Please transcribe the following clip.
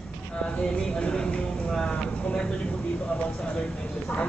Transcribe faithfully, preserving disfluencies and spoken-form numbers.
Uh, Emmy, ano rin yung uh, komento niyo po dito about sa alert level sa